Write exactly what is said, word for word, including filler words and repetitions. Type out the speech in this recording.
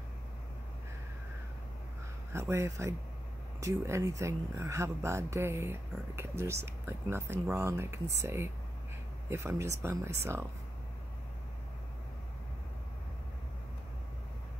That way if I do anything or have a bad day, or there's like nothing wrong I can say if I'm just by myself.